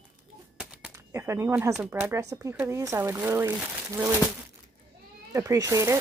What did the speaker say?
If anyone has a bread recipe for these, I would really, really appreciate it.